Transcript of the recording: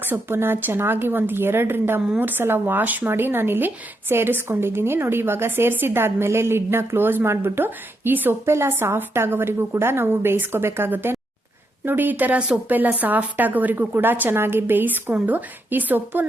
ಸೊಪ್ಪನ್ನ ಚೆನ್ನಾಗಿ ಒಂದು 2ರಿಂದ 3 ಸಲ ವಾಶ್ ಮಾಡಿ ನಾನಿಲ್ಲಿ ಸೇರಿಸ್ಕೊಂಡಿದ್ದೀನಿ. ನೋಡಿ, ಇವಾಗ ಸೇರಿಸಿದ್ದಾದ್ಮೇಲೆ ಲಿಡ್ನ ಕ್ಲೋಸ್ ಮಾಡಿಬಿಟ್ಟು ಈ ಸೊಪ್ಪೆಲ್ಲ ಸಾಫ್ಟ್ ಆಗೋವರೆಗೂ ಕೂಡ ನಾವು ಬೇಯಿಸ್ಕೋಬೇಕಾಗುತ್ತೆ. ನೋಡಿ, ಈ ತರ ಸೊಪ್ಪೆಲ್ಲ ಸಾಫ್ಟ್ ಆಗೋವರೆಗೂ ಕೂಡ ಚೆನ್ನಾಗಿ ಬೇಯಿಸ್ಕೊಂಡು ಈ ಸೊಪ್ಪು.